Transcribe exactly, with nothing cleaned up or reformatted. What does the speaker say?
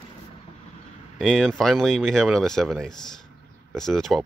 And finally, we have another seven eighths. This is a twelve.